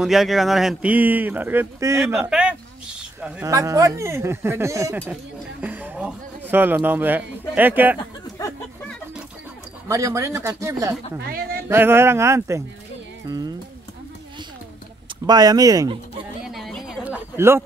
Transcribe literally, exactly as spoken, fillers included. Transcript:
Mundial que ganó Argentina, Argentina. Bad Bunny, vení. Solo nombre. Es que Mario Moreno Cantinflas. No, esos eran antes. Mm. Vaya, miren. Los